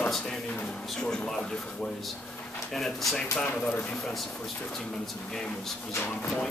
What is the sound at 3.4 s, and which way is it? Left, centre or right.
Speech, centre.